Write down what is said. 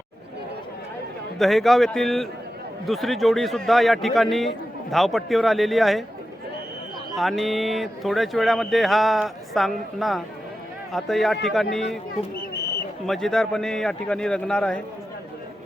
दहेगाव येथील दुसरी जोडीसुद्धा या ठिकाणी धावपट्टीवर आलेली आहे आणि थोड्याच वेळामध्ये हा सामना आता या ठिकाणी खूप मजेदारपणे या ठिकाणी रंगणार आहे.